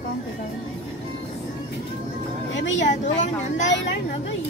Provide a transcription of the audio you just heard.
Con từ từ. Vậy bây giờ tụi con nhận đi, lát nữa có gì.